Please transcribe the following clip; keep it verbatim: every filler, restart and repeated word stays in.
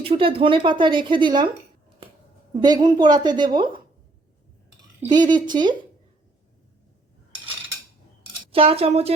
কিছুটা ধনে পাতা রেখে দিলাম, বেগুন পোড়াতে দেব। দিয়ে দিচ্ছি চা চামচের।